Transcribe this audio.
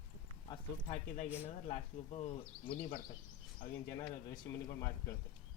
ಆ ಸುಟ್ಟು ಹಾಕಿದಾಗ ಏನಂದ್ರೆ ಲಾಸ್ಟಿಗೆ ಒಬ್ಬ ಮುನಿ ಬರ್ತಾರೆ. ಅವಾಗಿನ ಜನ ಋಷಿ ಮುನಿಗಳು ಮಾತು ಕೇಳ್ತಾರೆ.